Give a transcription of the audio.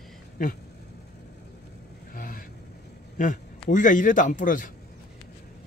응. 아, 응. 오이가 이래도 안 부러져.